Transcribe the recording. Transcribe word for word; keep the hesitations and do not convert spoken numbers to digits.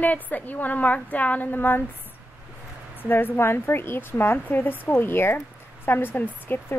Units that you want to mark down in the months. So there's one for each month through the school year. So I'm just gonna skip through.